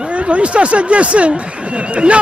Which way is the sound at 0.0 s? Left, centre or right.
Right.